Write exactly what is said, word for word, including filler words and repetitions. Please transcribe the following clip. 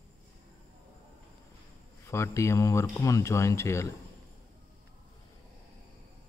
Forty MM వరకు మనం join చేయాలి.